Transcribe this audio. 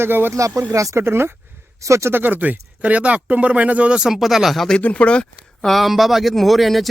गवतला आपण ग्रास कटरनं स्वच्छता करतोय, कारण आता ऑक्टोबर महिना जवळजवळ संपत आला. आता इथून पुढं आंबा बागेत मोहर येण्याची.